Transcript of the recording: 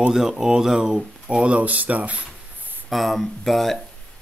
All those stuff. But.